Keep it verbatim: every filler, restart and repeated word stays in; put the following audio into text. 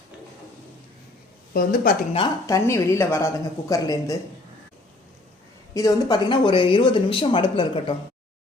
இப்போ வந்து பார்த்திங்கன்னா தண்ணி வெளியில் வராதுங்க குக்கர்லேருந்து. இது வந்து பார்த்திங்கன்னா ஒரு இருபது நிமிஷம் அடுப்பில் இருக்கட்டும்.